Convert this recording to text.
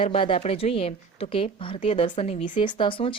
ત્યારબાદ આપણે જોઈએ તો કે ભારતીય દર્શનની વિશેષતા શું છે?